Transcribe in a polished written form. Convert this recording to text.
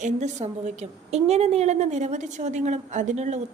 എന്ത് സംഭവിക്കും? ഇങ്ങനെ നീളുന്ന നിരവധി ചോദ്യങ്ങളും അതിനുള്ള